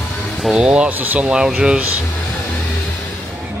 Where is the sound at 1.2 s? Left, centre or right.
Centre.